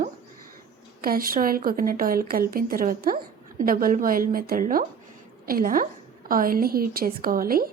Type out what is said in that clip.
Castor oil, coconut oil కలిపిన తర్వాత double boil మెథడ్లో ఇలా ఆయిల్ని హీట్ చేసుకోవాలి.